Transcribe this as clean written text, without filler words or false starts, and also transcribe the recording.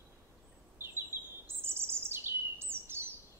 (no speech)